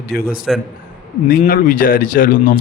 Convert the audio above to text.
ഉദ്യോഗസ്ഥൻ, നിങ്ങൾ വിചാരിച്ചാലൊന്നും.